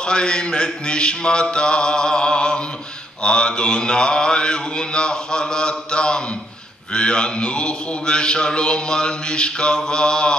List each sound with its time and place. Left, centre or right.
0.0 s a man's voice: left